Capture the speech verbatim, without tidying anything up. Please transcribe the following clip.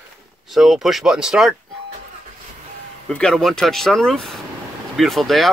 So push button start. We've got a one-touch sunroof. It's a beautiful day out.